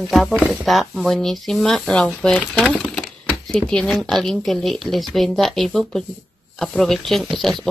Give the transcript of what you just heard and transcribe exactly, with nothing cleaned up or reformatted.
Centavos. Está buenísima la oferta. Si tienen alguien que le, les venda Avon, pues aprovechen esas.